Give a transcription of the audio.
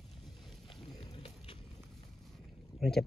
วันนี้จะ